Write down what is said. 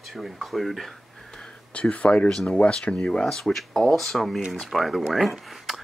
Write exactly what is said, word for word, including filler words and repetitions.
To include two fighters in the western U S, which also means, by the way,